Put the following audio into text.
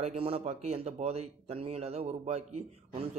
ஆரோக்கியமான பாக்கு, எந்த போதை தன்மையும் இல்லாத 1 ரூபாய்க்கு 1.